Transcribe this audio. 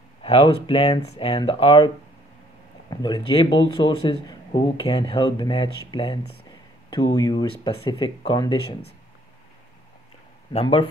House plants and are knowledgeable sources who can help match plants to your specific conditions. Number